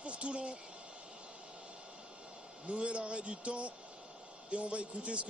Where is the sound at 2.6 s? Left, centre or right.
Right.